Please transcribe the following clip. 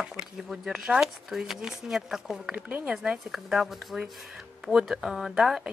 Вот его держать, то есть здесь нет такого крепления, знаете, когда вот вы под, да,